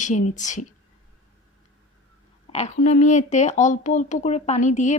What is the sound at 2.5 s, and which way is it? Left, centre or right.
Speech, left.